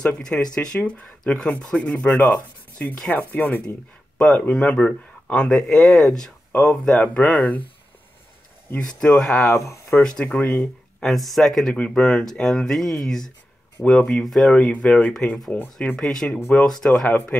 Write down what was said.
Subcutaneous tissue, they're completely burned off, so you can't feel anything. But remember, on the edge of that burn, you still have first degree and second degree burns, and these will be very, very painful. So your patient will still have pain.